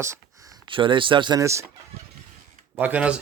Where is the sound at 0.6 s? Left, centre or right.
Right.